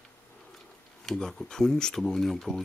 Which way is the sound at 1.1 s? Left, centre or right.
Centre.